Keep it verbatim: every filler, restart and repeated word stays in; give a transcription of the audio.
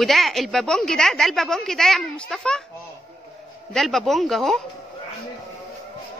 وده البابونج ده ده البابونج ده يا عم مصطفى، ده البابونج اهو.